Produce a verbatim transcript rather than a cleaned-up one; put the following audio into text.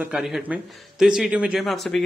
सरकारी हेड में। तो इस वीडियो में जो है मैं आप सभी।